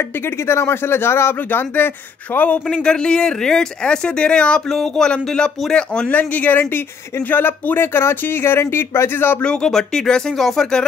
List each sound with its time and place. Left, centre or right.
0.5 s speech: left
1.5 s speech: left
2.3 s speech: left
2.7 s speech: centre
4.6 s speech: centre
6.0 s speech: left
9.4 s speech: centre